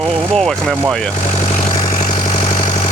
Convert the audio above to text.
В нових немає.